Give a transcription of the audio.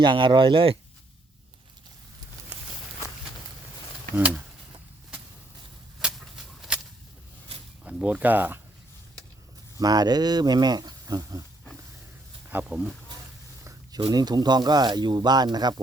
อย่างอร่อยเลย ก่อนโบ๊ทก็ มาเด้อแม่แม่ๆ ครับผม ช่วงนี้ถุงทองก็อยู่บ้านนะครับ